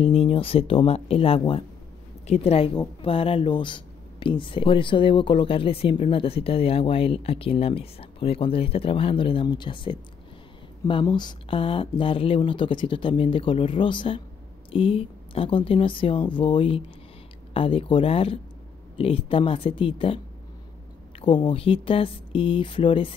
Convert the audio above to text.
El niño se toma el agua que traigo para los pinceles. Por eso debo colocarle siempre una tacita de agua a él aquí en la mesa, porque cuando él está trabajando le da mucha sed. Vamos a darle unos toquecitos también de color rosa y a continuación voy a decorar esta macetita con hojitas y flores.